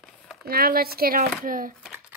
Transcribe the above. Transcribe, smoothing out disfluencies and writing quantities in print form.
Now let's get all the